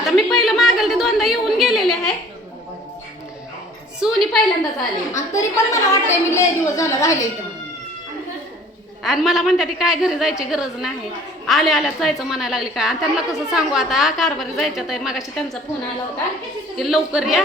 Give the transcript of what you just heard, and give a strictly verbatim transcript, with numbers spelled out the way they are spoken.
आता मी पहिलं मागल ते दोनदा येऊन गेलेले आहे. सोनी पहिल्यांदाच आली. आणि तरी पण मला वाटतंय मी लय दिवस झालं राहिले इथं. आणि मला म्हणतात ते काय घरी जायची गरज नाही, आले आल्या जायचं म्हणायला लागले काय. आणि त्यांना कसं सांगू आता कारभारी जायच्या तर मगाशी त्यांचा फोन आला होता की लवकर या.